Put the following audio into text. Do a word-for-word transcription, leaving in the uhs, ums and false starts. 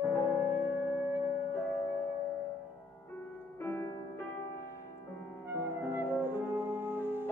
(no speech)